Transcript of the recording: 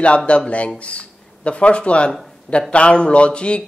Up the blanks. The first one, the term logic.